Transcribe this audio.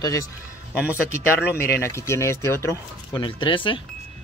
Entonces vamos a quitarlo. Miren, aquí tiene este otro con el 13.